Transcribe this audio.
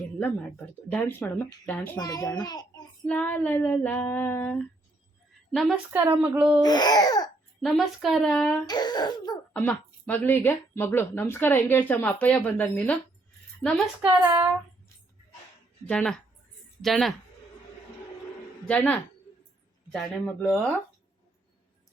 ಎಲ್ಲ ಮಾಡಬಾರ್ದು. ಡ್ಯಾನ್ಸ್ ಮಾಡಮ್ಮ, ಡ್ಯಾನ್ಸ್ ಮಾಡು ಜಾಣ. ಲಾ ಲಾ ಲಾ ಲಾ. ನಮಸ್ಕಾರ ಮಗಳು, ನಮಸ್ಕಾರ ಅಮ್ಮ. ಮಗಳಿಗೆ, ಮಗಳು ನಮಸ್ಕಾರ ಹೆಂಗೆ ಹೇಳ್ತಮ್ಮ ಅಪ್ಪಯ್ಯ ಬಂದಾಗ ನೀನು? ನಮಸ್ಕಾರ ಜಣ ಜಣ ಜಣ ಜಾಣೆ ಮಗಳು.